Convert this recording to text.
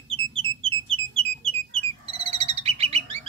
(no speech)